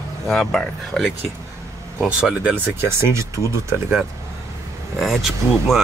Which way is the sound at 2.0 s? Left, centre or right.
Centre.